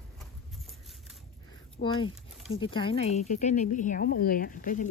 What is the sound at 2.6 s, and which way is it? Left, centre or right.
Speech, centre.